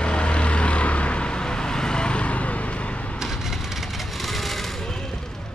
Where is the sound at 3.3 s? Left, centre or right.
Centre.